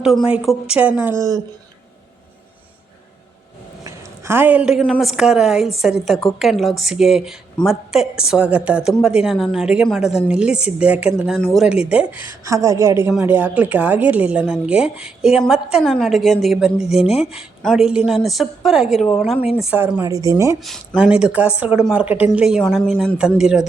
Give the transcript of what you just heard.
To my cook channel. Hi, ಎಲ್ರಿಗೂ ನಮಸ್ಕಾರ. ಇಲ್ಲಿ ಸರಿತಾ ಕುಕ್ ಆ್ಯಂಡ್ ವ್ಲಾಗ್ಸ್ಗೆ ಮತ್ತೆ ಸ್ವಾಗತ. ತುಂಬ ದಿನ ನಾನು ಅಡುಗೆ ಮಾಡೋದನ್ನು ನಿಲ್ಲಿಸಿದ್ದೆ, ಯಾಕೆಂದರೆ ನಾನು ಊರಲ್ಲಿದ್ದೆ. ಹಾಗಾಗಿ ಅಡುಗೆ ಮಾಡಿ ಹಾಕ್ಲಿಕ್ಕೆ ಆಗಿರಲಿಲ್ಲ ನನಗೆ. ಈಗ ಮತ್ತೆ ನಾನು ಅಡುಗೆಯೊಂದಿಗೆ ಬಂದಿದ್ದೀನಿ. ನೋಡಿ, ಇಲ್ಲಿ ನಾನು ಸೂಪರಾಗಿರುವ ಒಣ ಮೀನು ಸಾರು ಮಾಡಿದ್ದೀನಿ. ನಾನಿದು ಕಾಸರಗೋಡು ಮಾರ್ಕೆಟಿನಲ್ಲಿ ಈ ಒಣ ಮೀನನ್ನು ತಂದಿರೋದು.